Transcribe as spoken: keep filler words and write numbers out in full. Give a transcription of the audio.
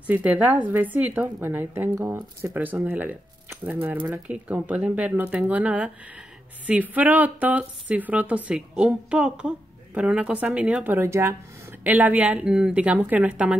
Si te das besito, bueno, ahí tengo, sí, pero eso no es el labial. Déjame dármelo aquí. Como pueden ver, no tengo nada. Si froto, si froto, sí, un poco, pero una cosa mínima, pero ya el labial, digamos que no está manchado.